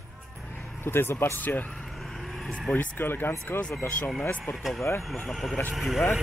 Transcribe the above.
Tutaj zobaczcie, jest boisko elegancko, zadaszone, sportowe, można pograć w piłę.